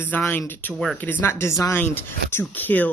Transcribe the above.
Designed to work. It is not designed to kill.